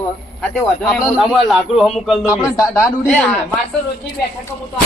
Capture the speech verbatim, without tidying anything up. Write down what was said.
હા, તે વાંધો નહીં, હું- તમારે લાકડું હમું કરી દઉં. આપણે ઢા- ઢાઢ ઉડી એ હા, ગઈ. મારે તો રોજની બેઠકો હું તો.